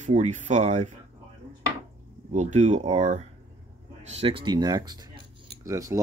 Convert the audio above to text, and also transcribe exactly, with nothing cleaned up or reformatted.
forty-five. We'll do our sixty next, 'cause that's low.